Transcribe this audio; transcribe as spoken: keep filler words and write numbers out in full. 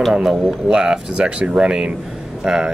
On the left is actually running uh,